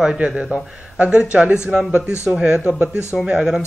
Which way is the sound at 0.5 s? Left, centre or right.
Right.